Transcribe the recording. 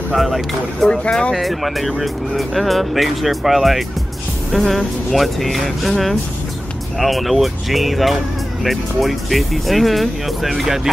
Probably like 40 3 pounds. Okay. Tip my nigga real good. Baby shirt probably like 110. I don't know what jeans. I don't, maybe 40, 50, 60. You know what I'm saying? We got